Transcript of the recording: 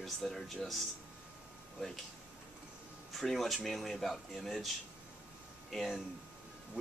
That are just like pretty much mainly about image, and.